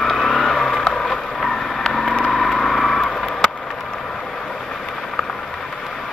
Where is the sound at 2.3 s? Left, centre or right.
Centre.